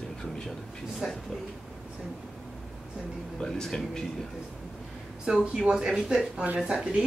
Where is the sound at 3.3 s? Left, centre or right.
Centre.